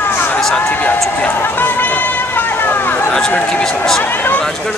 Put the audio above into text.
हमारे साथी भी आ चुके हैं ऊपर। और राजगढ़ की भी समस्या है। राजगढ़।